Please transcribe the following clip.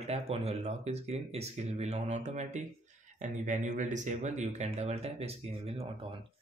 Tap on your lock screen, screen will on automatic, and when you will disable, you can double tap, screen will not on.